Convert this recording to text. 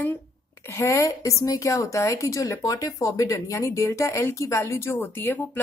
है इसमें क्या होता है कि जो लेपोर्टे फॉरबिडन यानी डेल्टा एल की वैल्यू जो होती है वो